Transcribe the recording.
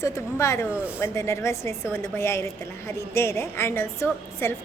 So ತುಂಬ ಅದು ಒಂದು ನರ್ವಸ್ನೆಸ್ಸು, ಒಂದು ಭಯ ಇರುತ್ತಲ್ಲ, ಅದು ಇದ್ದೇ ಇದೆ. And also self.